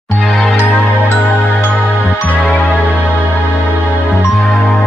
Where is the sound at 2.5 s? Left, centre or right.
Left.